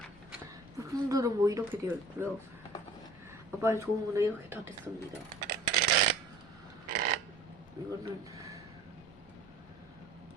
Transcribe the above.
부품들은 뭐 이렇게 되어 있고요. 아빠의 도움으로 이렇게 다 됐습니다. 이거는.